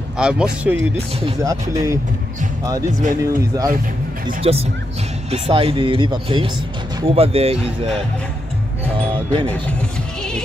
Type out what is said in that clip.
I must show you, this is actually, this venue is just beside the River Thames. Over there is Greenwich.